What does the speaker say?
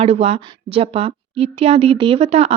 ಮಾಡುವ ಜಪ ಇತ್ಯಾದಿ ದೇವತಾ.